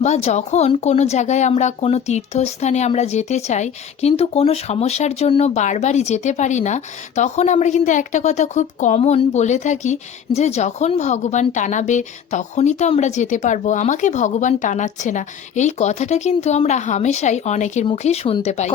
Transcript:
বা যখন কোনো জায়গায় আমরা কোনো তীর্থস্থানে আমরা যেতে চাই, কিন্তু কোনো সমস্যার জন্য বারবারই যেতে পারি না, তখন আমরা কিন্তু একটা কথা খুব কমন বলে থাকি যে যখন ভগবান টানাবে তখনই তো আমরা যেতে পারবো, আমাকে ভগবান টানাচ্ছে না। এই কথাটা কিন্তু আমরা হামেশাই অনেকের মুখেই শুনতে পাই।